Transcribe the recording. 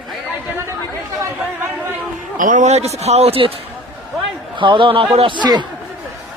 আমার মনে হয় কিছু খাওয়া উচিত, খাওয়া দাওয়া না করে আসছি।